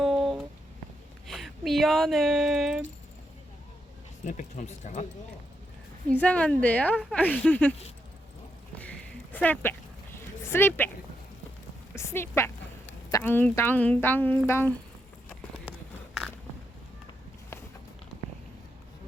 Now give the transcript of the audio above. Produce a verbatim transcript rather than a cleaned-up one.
미안해. 스냅백처럼 쓰자. 이상한데요? 스냅백, 슬립백, 스냅백. 땅땅땅땅.